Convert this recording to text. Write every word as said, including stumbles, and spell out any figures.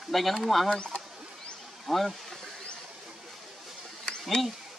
Đây nó ngoài thôi. Thôi. Ni.